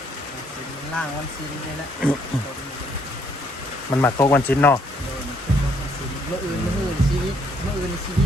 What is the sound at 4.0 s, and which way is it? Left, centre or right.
Speech, centre.